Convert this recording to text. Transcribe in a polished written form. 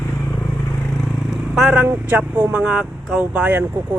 Parang Quiapo, mga kaubayan ko.